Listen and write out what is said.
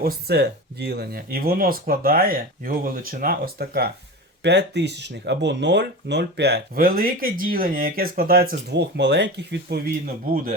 Ось це ділення. І воно складає, його величина ось така. 5 тисячних або 0,05. Велике ділення, яке складається з двох маленьких, відповідно, буде.